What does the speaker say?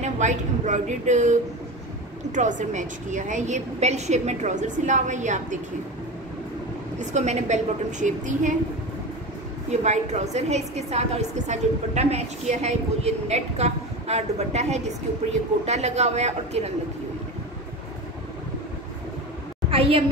मैंने white embroidered trouser match किया है। ये बेल शेप में ट्राउज़र सिला हुआ है, ये आप देखें, इसको मैंने bell bottom shape दी है। ये वाइट ट्राउज़र है इसके साथ, और इसके साथ जो दुपट्टा मैच किया है वो ये नेट का दुपट्टा है जिसके ऊपर ये गोटा लगा हुआ है और किरण लगी हुई है। आइए।